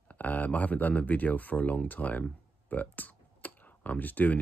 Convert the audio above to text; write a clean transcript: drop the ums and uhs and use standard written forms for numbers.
I haven't done a video for a long time, but I'm just doing